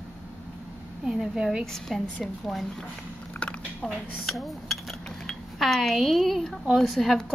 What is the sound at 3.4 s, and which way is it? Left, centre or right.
Chewing, left.